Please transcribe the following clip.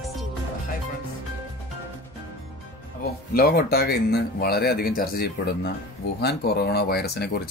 Hi friends, അപ്പോൾ ലോകമൊട്ടാകെ ഇന്ന് വളരെയധികം ചർച്ച ചെയ്യപ്പെടുന്ന വുഹാൻ കൊറോണ വൈറസിനെ കുറിച്ച്.